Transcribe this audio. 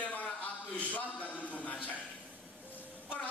हमारा आत्मविश्वास जागृत होना चाहिए। और।